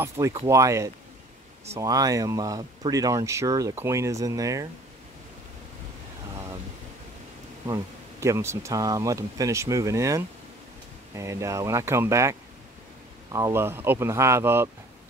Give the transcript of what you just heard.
Awfully quiet, so I am pretty darn sure the queen is in there. I'm gonna give them some time, let them finish moving in, and when I come back, I'll open the hive up.